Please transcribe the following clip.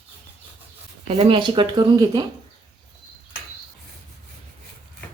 ह्याला मी अशी कट करून घेते.